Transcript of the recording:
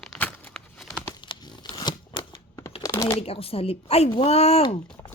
Mahilig ako sa lip. Ay, wow!